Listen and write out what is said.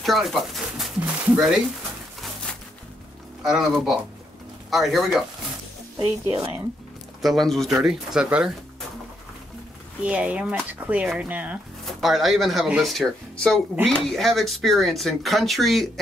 Charlie Puth. Ready? I don't have a ball. All right, here we go. What are you doing? The lens was dirty. Is that better? Yeah, you're much clearer now. All right, I even have a list here. So we have experience in country.